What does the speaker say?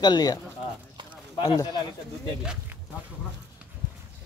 कर लिया। 12-13 लीटर दूध देगी।